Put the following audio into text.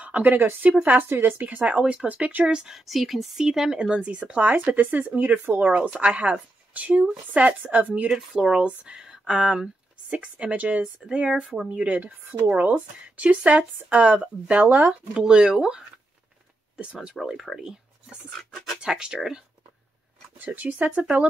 I'm going to go super fast through this because I always post pictures so you can see them in Lindsay Supplies, but this is Muted Florals. I have 2 sets of Muted Florals, 6 images there for Muted Florals, 2 sets of Bella Blue. This one's really pretty. This is textured. So 2 sets of Bella